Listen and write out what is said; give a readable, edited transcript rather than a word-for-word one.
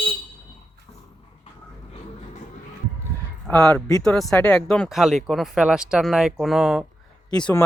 আর ভিতরের সাইডে একদম খালি, কোনো প্লাস্টার নাই, কোনো কিছু।